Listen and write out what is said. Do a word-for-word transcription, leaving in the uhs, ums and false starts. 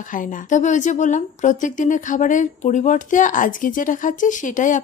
খায় না। তবে ওই যে বললাম, প্রত্যেক দিনের খাবারের পরিবর্তে আজকে যেটা খাচ্ছি সেটাই।